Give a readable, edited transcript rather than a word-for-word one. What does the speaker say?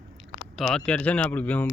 તો અત્યારે છે ને આપણી ભેહું.